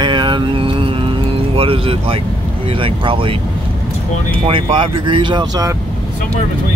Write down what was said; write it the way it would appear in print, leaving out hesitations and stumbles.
And what is it, like, what do you think, probably 25 degrees outside? Somewhere between.